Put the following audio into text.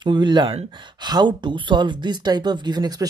We will learn how to solve this type of given expression.